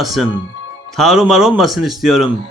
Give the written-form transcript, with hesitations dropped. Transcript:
Tarumar olmasın istiyorum.